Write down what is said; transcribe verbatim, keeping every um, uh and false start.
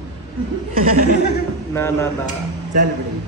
ना ना ना। चल।